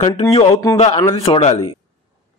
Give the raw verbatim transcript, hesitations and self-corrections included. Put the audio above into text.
Continue అవుతుందా అన్నది చూడాలి.